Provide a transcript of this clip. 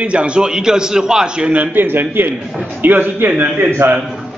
你讲说，一个是化学能变成电能，一个是电能变成。